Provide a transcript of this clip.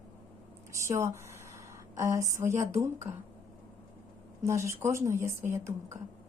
Що своя думка, в нас же ж кожного є своя думка.